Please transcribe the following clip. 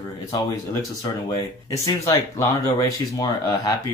It's always, it looks a certain way. It seems like Lana Del Rey, she's more happier.